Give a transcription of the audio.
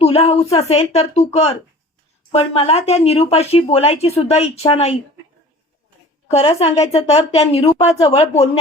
तुला हौस असेल तर तू कर, पण मला त्या निरूपाशी बोलायची सुद्धा इच्छा नाही. खरं सांगायचं तर त्या निरूपाजवळ बोलण्या.